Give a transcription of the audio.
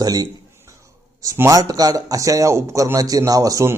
झाली. Smart card अशा या उपकरणाचे नाव असून.